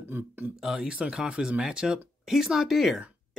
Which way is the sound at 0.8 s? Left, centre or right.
Right.